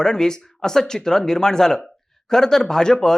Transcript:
फडणवीस असं चित्र निर्माण झालं. खरं तर भाजप.